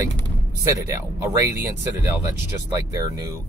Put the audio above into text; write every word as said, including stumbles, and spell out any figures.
Like Citadel, a Radiant Citadel that's just like their new